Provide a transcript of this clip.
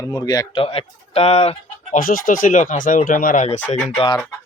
মুরগি একটা একটা অসুস্থ ছিল, খাঁচায় উঠে মারা গেছে, কিন্তু আর।